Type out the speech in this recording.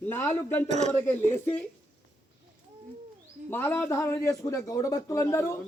4 గంటల వరకే లేచి మాలాధారణ చేసుకునే గౌడ భక్తులందరూ.